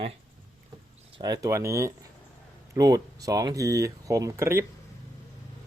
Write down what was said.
ใช้ตัวนี้ รูด2ทีคมกริบ